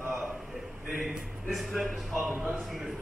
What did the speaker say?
This clip is called The Gunslinger's.